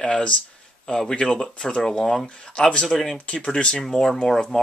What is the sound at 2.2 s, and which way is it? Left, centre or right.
Speech, left.